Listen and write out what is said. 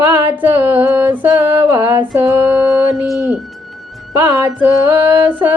पाच सवासनी, पाच.